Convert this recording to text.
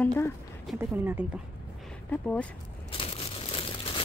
Ganda. Siyempre, kunin natin to. Tapos,